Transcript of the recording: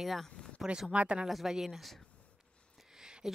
Por eso matan a las ballenas.